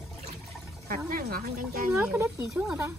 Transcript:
Thịt nó ngọt hơn chang chang. Rớt cái đít gì xuống rồi ta.